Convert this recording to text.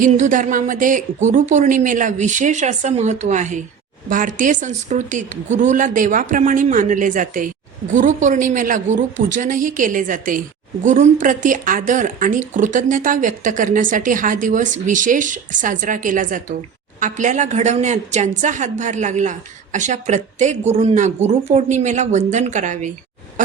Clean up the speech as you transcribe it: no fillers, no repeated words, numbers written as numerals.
हिंदू धर्मामध्ये गुरुपौर्णिमेला विशेष असं महत्त्व आहे. भारतीय संस्कृतीत गुरुला देवाप्रमाणे मानले जाते. गुरुपौर्णिमेला गुरुपूजनही केले जाते. गुरूंप्रती आदर आणि कृतज्ञता व्यक्त करण्यासाठी हा दिवस विशेष साजरा केला जातो. आपल्याला घडवण्यात ज्यांचा हातभार लागला अशा प्रत्येक गुरूंना गुरुपौर्णिमेला वंदन करावे.